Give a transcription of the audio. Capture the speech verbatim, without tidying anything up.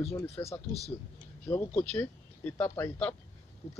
Besoin de faire ça tout seul. Je vais vous coacher étape par étape pour que